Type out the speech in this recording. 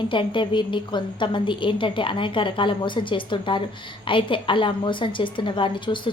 ఏంటంటే వీరిని కొంతమంది ఏంటంటే అనేక రకాల మోసం చేస్తుంటారు. అయితే అలా మోసం చేస్తున్న వారిని చూస్తూ.